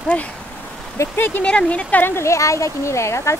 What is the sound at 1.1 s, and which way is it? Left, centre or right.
Speech, left.